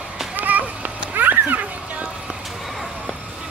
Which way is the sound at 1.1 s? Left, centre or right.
Right.